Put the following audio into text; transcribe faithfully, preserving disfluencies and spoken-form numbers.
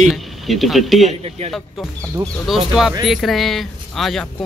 ये तो टट्टी है। तो, तो दोस्तों आप देख रहे हैं आज आपको।